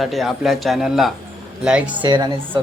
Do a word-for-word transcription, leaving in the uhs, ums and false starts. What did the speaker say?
आपल्या चॅनलला like, share आणि.